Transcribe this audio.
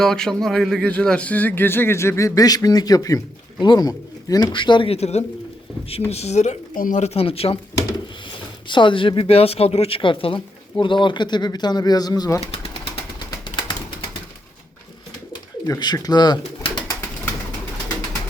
Akşamlar, hayırlı geceler. Sizi gece gece bir 5000'lik yapayım. Olur mu? Yeni kuşlar getirdim. Şimdi sizlere onları tanıtacağım. Sadece bir beyaz kadro çıkartalım. Burada arka tepe bir tane beyazımız var. Yakışıklı.